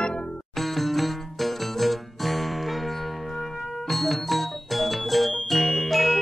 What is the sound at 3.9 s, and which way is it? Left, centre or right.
Music, centre.